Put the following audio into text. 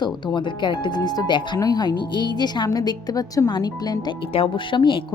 তো তোমাদেরকে আরেকটা জিনিস তো দেখানোই হয়নি, এই যে সামনে দেখতে পাচ্ছ মানি প্ল্যান্টটা, এটা অবশ্য আমি এখন।